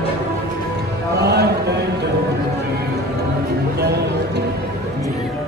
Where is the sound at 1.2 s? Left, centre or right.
Right.